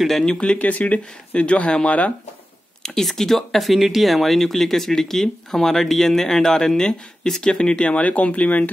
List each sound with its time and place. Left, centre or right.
0.0 s speech: centre
0.3 s speech: left
2.8 s speech: centre; by 8.6 s left